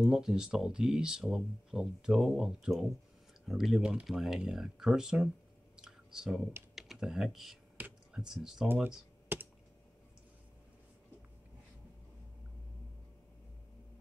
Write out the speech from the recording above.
Not install these, although I really want my cursor. So what the heck, let's install it.